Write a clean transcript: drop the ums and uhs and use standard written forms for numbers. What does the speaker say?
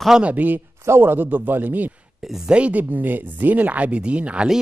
قام بثورة ضد الظالمين. زيد بن زين العابدين، علي.